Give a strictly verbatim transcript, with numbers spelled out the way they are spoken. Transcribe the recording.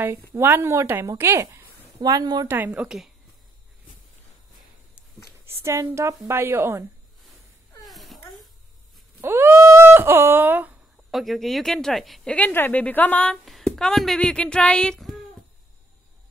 One more time, okay? One more time, okay. Stand up by your own. Ooh, oh. Okay, okay, you can try. You can try, baby. Come on. Come on, baby, you can try it.